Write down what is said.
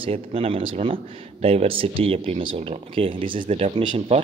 சேர்த்து தான் நம்ம என்ன சொல்கிறோம்னா டைவர்சிட்டி அப்படின்னு சொல்கிறோம். Okay, this is the definition for.